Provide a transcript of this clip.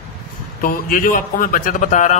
तो ये जो आपको मैं बचत बता रहा